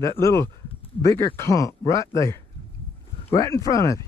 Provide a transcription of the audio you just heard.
That little bigger clump right there. Right in front of you.